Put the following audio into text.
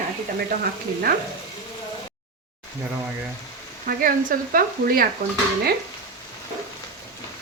ಹಾಕಿ tomato ಹಾಕಲಿಲ್ಲ. ಹಾಗೆ. ಹಾಗೆ ಒಂದು ಸ್ವಲ್ಪ ಹುಳಿ ಹಾಕ್ಕೊತಿದ್ದೀನಿ.